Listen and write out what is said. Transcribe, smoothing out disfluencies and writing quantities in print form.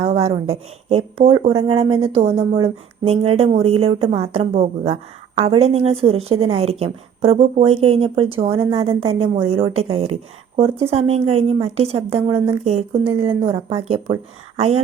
ഉണ്ടാവാറുണ്ട്. എപ്പോൾ ഉറങ്ങണമെന്ന് തോന്നുമ്പോഴും നിങ്ങളുടെ മുറിയിലോട്ട് മാത്രം പോകുക. അവിടെ നിങ്ങൾ സുരക്ഷിതനായിരിക്കും. പ്രഭു പോയി കഴിഞ്ഞപ്പോൾ ജോനനാഥൻ തന്റെ മുറിയിലോട്ട് കയറി. കുറച്ചു സമയം കഴിഞ്ഞ് മറ്റു ശബ്ദങ്ങളൊന്നും കേൾക്കുന്നില്ലെന്ന് ഉറപ്പാക്കിയപ്പോൾ അയാൾ.